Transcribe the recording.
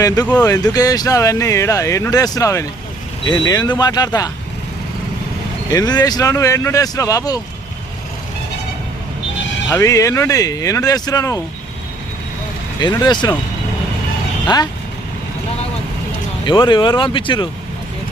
ఎందుకు చేసినావు అవన్నీ? ఏ నుండి చేస్తున్నావు అవన్నీ? నేను ఎందుకు మాట్లాడతా? ఎందుకు చేసినావు నువ్వు? ఏ నుండి చేస్తున్నావు బాబు? అవి ఏ నుండి తెస్తున్నావు నువ్వు? ఏ నుండి తెస్తున్నావు? ఆ? ఎవరు పంపించారు?